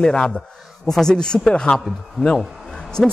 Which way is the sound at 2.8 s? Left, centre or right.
Centre.